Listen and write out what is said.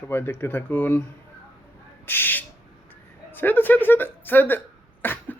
সবাই দেখতে থাকুন। ছেড়ে দে, ছেড়ে দে, ছেড়ে দে, ছেড়ে দে।